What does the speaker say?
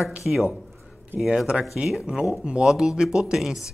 Aqui, ó, e entra aqui no módulo de potência.